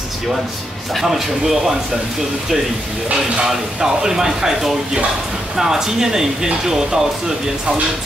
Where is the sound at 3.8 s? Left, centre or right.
Centre.